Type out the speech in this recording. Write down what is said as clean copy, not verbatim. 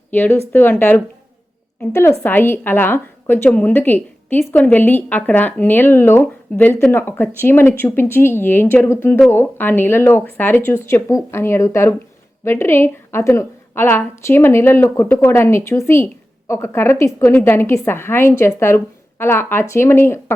ఏడుస్తూ అంటారు. ఇంతలో సాయి అలా కొంచెం ముందుకి తీసుకొని వెళ్ళి అక్కడ నీళ్ళల్లో వెళ్తున్న ఒక చీమని చూపించి ఏం జరుగుతుందో ఆ నీళ్ళల్లో ఒకసారి చూసి చెప్పు అని అడుగుతారు. వెంటనే అతను అలా చీమ నీళ్ళల్లో కొట్టుకోవడాన్ని చూసి ఒక కర్ర తీసుకొని దానికి సహాయం చేస్తారు. అలా ఆ చీమని.